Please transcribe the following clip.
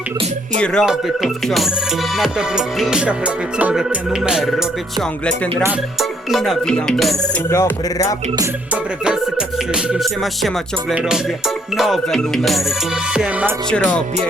I robię to wciąż. Na dobrych bitach robię ciągle ten numer, robię ciągle ten rap i nawijam wersy. Dobry rap, dobre wersy, tak wszystkim. Siema, siema, ciągle robię nowe numery. Siema, czy robię.